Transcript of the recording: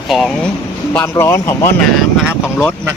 ของความร้อนของหม้อน้ำนะครับของรถนะ